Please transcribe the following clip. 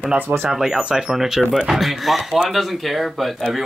We're not supposed to have like outside furniture, but I mean, Juan doesn't care, but everyone.